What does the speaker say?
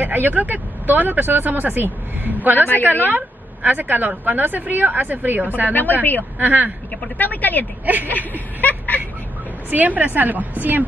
Yo creo que todas las personas somos así. Cuando hace calor, hace calor. Cuando hace frío, hace frío. O sea, está muy frío. Ajá. Y que porque está muy caliente. Siempre es algo, siempre.